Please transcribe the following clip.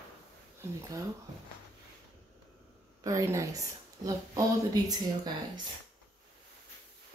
There we go. Very nice. Love all the detail, guys.